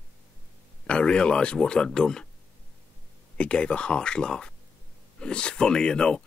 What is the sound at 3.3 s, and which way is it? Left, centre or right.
Speech, centre.